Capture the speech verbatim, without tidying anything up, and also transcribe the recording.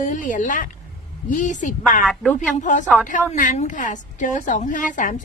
เหรียญละ ยี่สิบ บาท ดูเพียงพศเท่านั้นค่ะ เจอ สองห้าสาม